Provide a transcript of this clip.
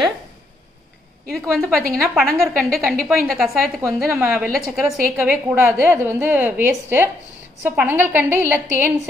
இதுக்கு வந்து பார்த்தீங்கன்னா பனங்கற்கண்டு கண்டிப்பாக இந்த கஷாயத்துக்கு வந்து நம்ம வெள்ளை சக்கரை சேர்க்கவே கூடாது, அது வந்து வேஸ்ட்டு. ஸோ பனங்கற்கண்டு இல்லை தேன்.